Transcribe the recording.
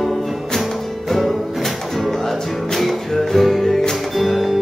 อาจจะไม่เคยได้